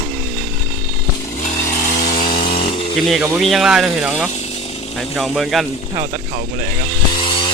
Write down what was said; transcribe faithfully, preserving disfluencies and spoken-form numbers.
คลิปนี้ก็บ่มีหยังหลายเนาะพี่น้องเนาะ ให้พี่น้องเบิ่งกันเท่าตัดเขาหมดเลยครับ